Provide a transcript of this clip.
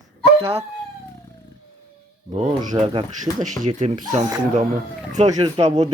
Tak? Boże, jaka krzywda się dzieje tym psom w tym domu. Co się stało?